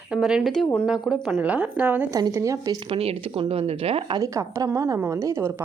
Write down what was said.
நம்ம ரெண்டுத்தையும் ஒன்றா கூட பண்ணலாம். நான் வந்து தனித்தனியாக பேஸ்ட் பண்ணி எடுத்து கொண்டு வந்துடுறேன். அதுக்கப்புறமா நம்ம வந்து இதை ஒரு